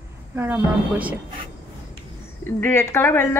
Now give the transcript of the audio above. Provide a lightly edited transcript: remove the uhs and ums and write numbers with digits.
Ram Ram কৰিছে। Red colour belt.